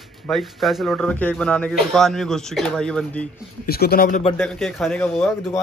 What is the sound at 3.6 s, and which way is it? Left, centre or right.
Speech, left.